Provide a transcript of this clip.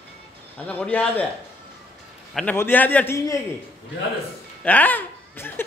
අන්න පොඩි හාදයා. අන්න පොඩි හාදයා ටීවී එකේ. පොඩි හාදස්. ඈ?